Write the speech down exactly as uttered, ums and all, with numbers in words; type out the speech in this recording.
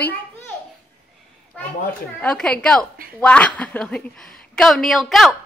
I'm watching. Okay, go. Wow. Go, Neil, go.